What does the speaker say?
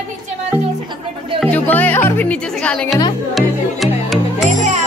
चुप होए और फिर नीचे से खा लेंगे ना।